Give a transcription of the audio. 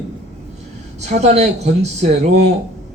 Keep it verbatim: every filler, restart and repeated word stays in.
사단의 권세로.